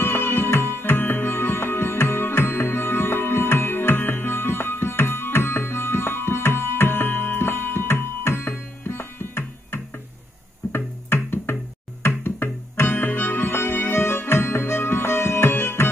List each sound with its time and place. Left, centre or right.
0.0 s music: left